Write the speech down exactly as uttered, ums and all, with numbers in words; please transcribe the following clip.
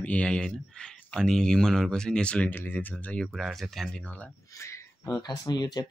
AI होइन। अनि ह्युमनहरूको चाहिँ नेचुरल इन्टेलिजेन्स हुन्छ। यो कुराहरू चाहिँ ध्यान दिनु होला। खासमा यो च्याप्टर।